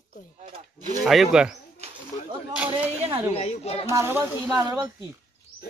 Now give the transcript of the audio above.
আইউক্কা।